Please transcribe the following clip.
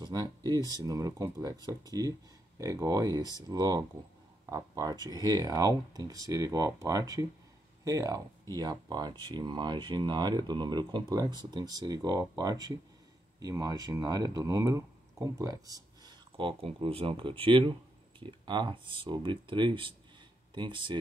Né? Esse número complexo aqui é igual a esse. Logo, a parte real tem que ser igual à parte real. E a parte imaginária do número complexo tem que ser igual à parte imaginária do número complexo. Qual a conclusão que eu tiro? Que A sobre 3 tem que ser